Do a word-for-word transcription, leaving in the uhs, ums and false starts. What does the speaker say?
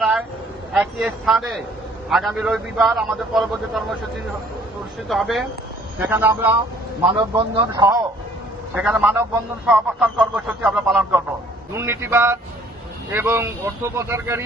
একই স্থানে আগামী রবিবার আমাদের পরবর্তী কর্মসূচি অনুষ্ঠিত হবে, সেখানে আমরা মানববন্ধন সহ সেখানে মানববন্ধন সহ অবস্থান কর্মসূচি আমরা পালন করব। দুর্নীতিবাজ এবং অর্থ পাচারকারী।